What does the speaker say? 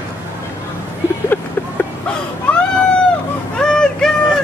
Oh my God.